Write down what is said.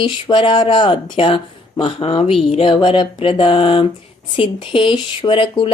ಈಶ್ವರಾರಾಧ್ಯ ಮಹಾವೀರವರಪ್ರದ Siddheshwara.